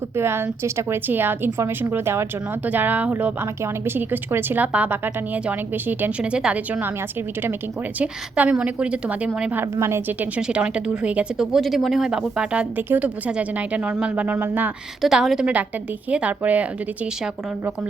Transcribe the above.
চেষ্টা করেছি ইনফরমেশনগুলো দেওয়ার জন্য। তো যারা হলো আমাকে অনেক বেশি রিকোয়েস্ট করেছিল পা বাঁকাটা নিয়ে যে অনেক বেশি টেনশন হয়েছে, তাদের জন্য আমি আজকের ভিডিওটা মেকিং করেছি। তো আমি মনে করি যে তোমাদের মনে ভাব মানে যে টেনশন সেটা অনেকটা দূর হয়ে গেছে। তবুও যদি মনে হয় বাবুর পাটা দেখেও তো বোঝা যায় যে না এটা নর্মাল বা নর্মাল না, তো তাহলে তোমরা ডাক্তার দেখিয়ে তারপরে যদি চিকিৎসা কোনো রকম।